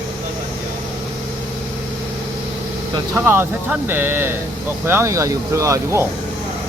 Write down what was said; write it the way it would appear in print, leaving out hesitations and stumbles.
저 차가 새 차인데 고양이가 지금 들어가가지고.